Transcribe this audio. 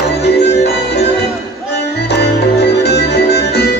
(no speech)